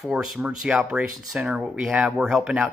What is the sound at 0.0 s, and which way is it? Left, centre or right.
Speech, centre.